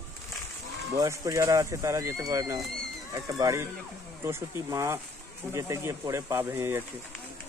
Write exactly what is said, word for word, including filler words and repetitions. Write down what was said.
বয়স্ক যারা আছে তারা যেতে পারে না। একটা বাড়ির প্রসূতি মা যেতে গিয়ে পড়ে পা ভেঙে গেছে।